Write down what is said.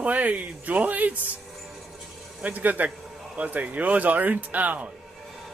Way, droids! I just got the heroes are in town.